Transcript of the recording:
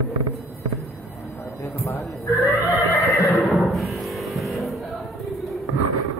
Tengo que pagarle.